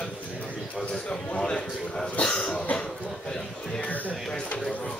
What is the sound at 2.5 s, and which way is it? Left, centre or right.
Cough, left.